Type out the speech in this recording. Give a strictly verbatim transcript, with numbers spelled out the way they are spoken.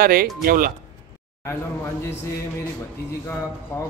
Yeola. Nylon मांझे से मेरी भतीजी का पाँव।